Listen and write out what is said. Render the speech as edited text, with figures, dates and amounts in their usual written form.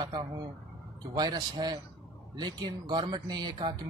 चाहता हूँ कि वायरस है, लेकिन गवर्नमेंट ने ये कहा कि।